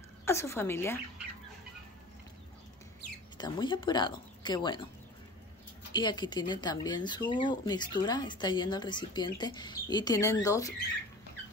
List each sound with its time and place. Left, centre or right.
0.2 s a woman's voice: centre
3.3 s speech: centre
5.9 s speech: centre